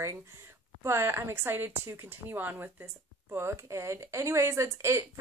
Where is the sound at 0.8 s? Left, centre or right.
Right.